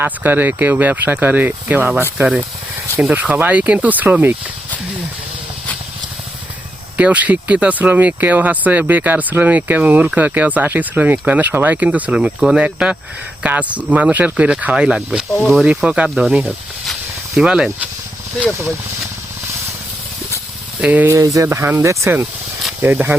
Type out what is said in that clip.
কাজ করে, কেউ ব্যবসা করে, কেউ আবাদ করে, কিন্তু সবাই কিন্তু শ্রমিক। কেউ শিক্ষিত শ্রমিক, কেউ হচ্ছে বেকার শ্রমিক, কেউ মূর্খ, কেউ চাষি শ্রমিক, মানে সবাই কিন্তু শ্রমিক। কোন একটা কাজ মানুষের করে খাওয়াই লাগবে, গরিব হোক আর ধনী হোক। কি বলেন? ঠিক আছে ভাই। এই যে ধান দেখছেন, এই ধান।